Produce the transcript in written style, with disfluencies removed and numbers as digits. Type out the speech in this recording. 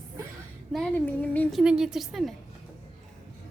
Nerede benim? Benimkini getirsene.